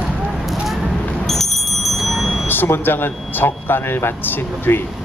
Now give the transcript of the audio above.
수문장은 적간을 마친 뒤.